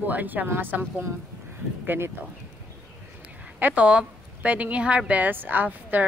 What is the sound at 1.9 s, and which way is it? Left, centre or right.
Speech, right.